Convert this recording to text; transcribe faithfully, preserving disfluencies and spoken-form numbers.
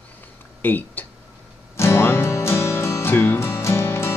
Eight. One, two,